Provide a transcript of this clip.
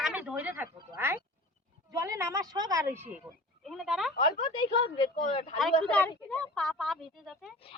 আমি ধরে থাকবো তো, আয়। জলে নামার শখ আর এসে এখানে দাঁড়া। অল্প দেখো। আরেকটু যা, আরেকটু যা, পা পা ভিজে যাচ্ছে।